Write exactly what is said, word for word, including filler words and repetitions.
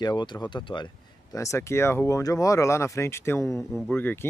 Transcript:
É outra rotatória. Então essa aqui é a rua onde eu moro, lá na frente tem um, um Burger King.